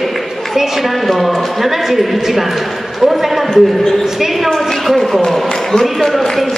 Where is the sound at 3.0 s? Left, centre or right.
Centre.